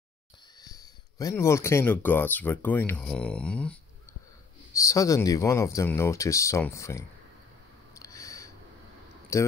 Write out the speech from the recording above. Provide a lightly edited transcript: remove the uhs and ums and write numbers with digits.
When volcano gods were going home, suddenly one of them noticed something. There